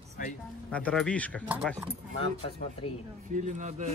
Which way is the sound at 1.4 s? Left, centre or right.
Centre.